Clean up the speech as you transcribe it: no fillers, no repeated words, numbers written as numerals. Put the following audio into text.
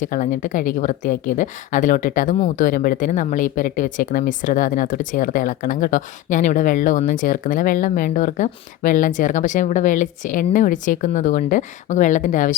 കളഞ്ഞിട്ട് കഴുകി വൃത്തിയാക്കിയത് അതിലോട്ടിട്ട് അത് മൂത്ത് വരുമ്പോഴത്തേന് നമ്മൾ ഈ പുരട്ടി വെച്ചേക്കുന്ന മിശ്രിതം അതിനകത്തോട്ട് ചേർത്ത് ഇളക്കണം കേട്ടോ. ഞാനിവിടെ വെള്ളമൊന്നും ചേർക്കുന്നില്ല. വെള്ളം വേണ്ടവർക്ക് വെള്ളം ചേർക്കാം. പക്ഷേ ഇവിടെ എണ്ണ ഒഴിച്ചേക്കുന്നത് കൊണ്ട് നമുക്ക് വെള്ളത്തിന്റെ ആവശ്യം.